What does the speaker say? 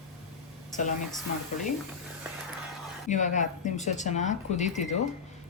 ಸಲ ಮಿಕ್ಸ್ ಮಾಡ್ಕೊಳ್ಳಿ. ಇವಾಗ 10 ನಿಮಿಷ ಚೆನ್ನಾಗಿ ಕುದೀತಿದ್ದು.